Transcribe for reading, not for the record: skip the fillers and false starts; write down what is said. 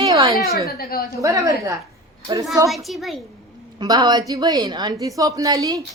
देवांश, बरोबर का? बरं, भावाची बहीण. भावाची बहीण. आणि ती स्वप्नाली.